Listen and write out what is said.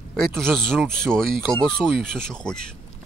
Эти уже сжрут все, и колбасу, и все, что хочешь.